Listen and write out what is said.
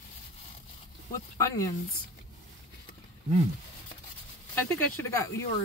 With onions. I think I should have got yours.